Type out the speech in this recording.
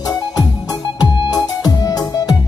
(no speech)